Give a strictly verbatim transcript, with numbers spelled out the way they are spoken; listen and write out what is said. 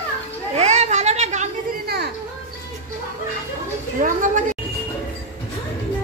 এ ভালোটা গান দিছিলি না রঙ্গবতী।